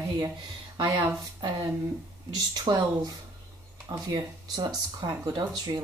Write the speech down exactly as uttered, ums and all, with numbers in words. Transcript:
Here I have um, just twelve of you, so that's quite good odds really.